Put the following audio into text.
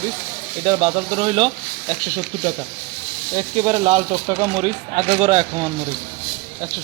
এটার বাজার দর হইল 170 টাকা। একেবারে লাল টকটকা মরিচ, আগাগোড়া এক সমান মরিচ, 100।